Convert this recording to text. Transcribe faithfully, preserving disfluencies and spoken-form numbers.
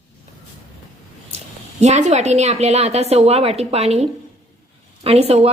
ह्याच वाटीने आपल्याला आता सव्वा वाटी पाणी आणि सव्वा.